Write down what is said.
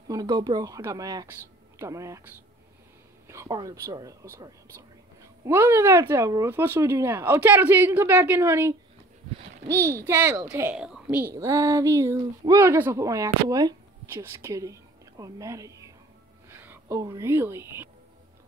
You wanna go, bro? I got my axe. Got my axe. Alright, I'm sorry. I'm sorry. I'm sorry. Well, now that's over with. What should we do now? Oh, Tattletail, you can come back in, honey. Me, Tattletail. Me love you. Well, I guess I'll put my axe away. Just kidding. I'm mad at you. Oh, really?